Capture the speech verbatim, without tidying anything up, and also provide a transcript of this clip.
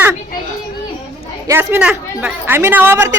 ಯಾಸ್ಮಿನಾ, ಅಮೀನಾ, ಹೋಗ್ ಬರ್ತೀನಿ.